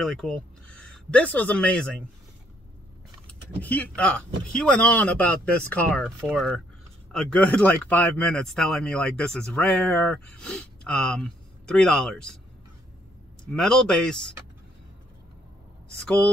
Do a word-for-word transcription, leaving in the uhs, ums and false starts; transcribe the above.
Really cool. This was amazing. He, uh, he went on about this car for a good like five minutes, telling me like this is rare. Um, three dollars. Metal base, skull.